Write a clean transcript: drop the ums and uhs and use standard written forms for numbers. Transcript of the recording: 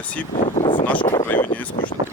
Осіб в нашому районі не скучно.